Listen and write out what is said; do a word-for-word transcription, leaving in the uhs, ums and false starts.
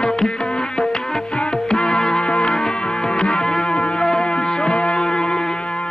(no speech)